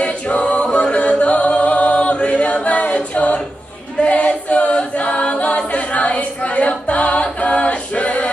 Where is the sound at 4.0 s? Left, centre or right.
Left.